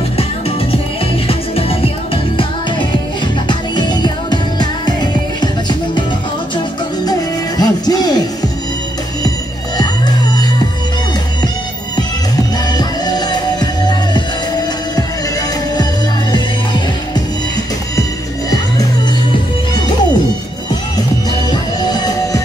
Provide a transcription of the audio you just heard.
I'm okay. 알잖아 you're the naughty. 아니에요 난 라리. 맞추면 뭐 어쩔 건데. 다 같이. 호!